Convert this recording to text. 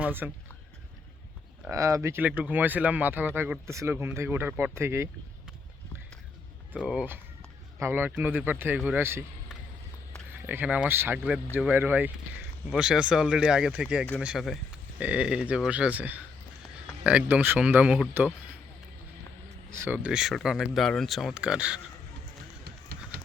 আছেন? বিকেলে একটু ঘুমাইছিলাম, মাথা ব্যথা করতেছিল ঘুম থেকে ওঠার পর থেকেই। তো ভাবলাম একটু নদীর পাড় থেকে ঘুরে আসি। এখানে আমার সাগরেদ জুবাইর ভাই বসে আছে অলরেডি আগে থেকে একজনের সাথে, এই যে বসে আছে। একদম সন্ধ্যা মুহূর্ত। সো দৃশ্যটা অনেক দারুণ চমৎকার।